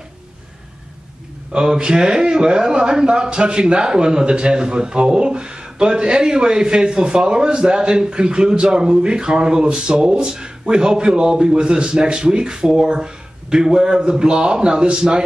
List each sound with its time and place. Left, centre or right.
1.5 s speech: right